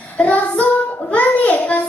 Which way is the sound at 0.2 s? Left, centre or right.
Left.